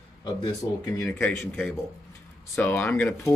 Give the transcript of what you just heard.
of this little communication cable. So I'm going to pull